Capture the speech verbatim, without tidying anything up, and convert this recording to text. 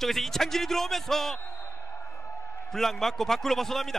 쪽에서 이창진이 들어오면서 블락 맞고 밖으로 벗어납니다.